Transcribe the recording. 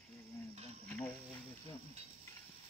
Sure ain't a bunch of moles or something.